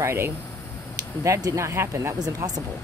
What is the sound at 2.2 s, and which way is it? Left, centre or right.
Speech, right.